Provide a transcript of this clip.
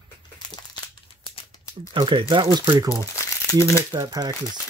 Okay, that was pretty cool. Even if that pack is